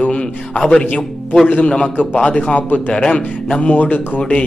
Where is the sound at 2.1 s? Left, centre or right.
Left.